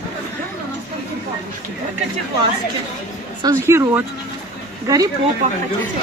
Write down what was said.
Выкати глазки. Сожги рот. Гарри Попа. Хотите?